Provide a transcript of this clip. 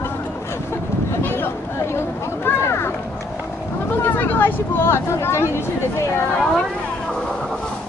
한복기 착용하시고 앞쪽 결정해 주시면 되세요.